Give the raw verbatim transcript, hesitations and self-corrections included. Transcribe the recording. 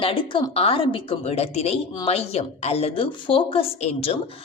நடுக்கம் ஆரம்பிக்கும் இடத்தினை மையம் அல்லது ஃபோக்கஸ் என்றும்.